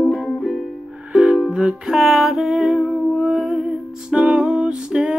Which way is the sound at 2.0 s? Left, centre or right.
Centre.